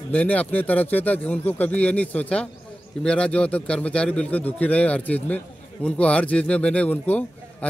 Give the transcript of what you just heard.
मैंने अपने तरफ से तो उनको कभी ये नहीं सोचा कि मेरा जो तो कर्मचारी बिल्कुल दुखी रहे हर चीज़ में, उनको हर चीज़ में मैंने उनको।